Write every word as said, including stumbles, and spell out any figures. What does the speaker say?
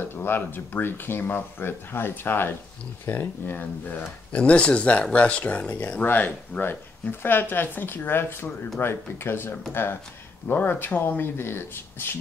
A lot of debris came up at high tide. Okay. And uh, And this is that restaurant again. Right, right. In fact, I think you're absolutely right because um, uh, Laura told me that she.